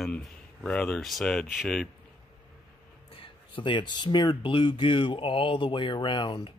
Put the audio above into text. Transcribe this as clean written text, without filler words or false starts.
In rather sad shape. So they had smeared blue goo all the way around.